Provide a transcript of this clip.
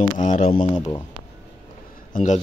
Ngayong araw mga bro, ang